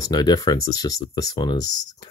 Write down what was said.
No difference. It's just that this one is